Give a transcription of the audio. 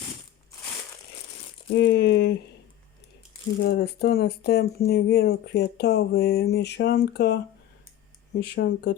Zaraz to następny wielokwiatowy mieszanka. Mieszanka.